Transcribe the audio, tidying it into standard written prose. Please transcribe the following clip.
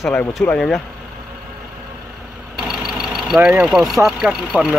Xe này một chút anh em nhé. Đây anh em quan sát các phần.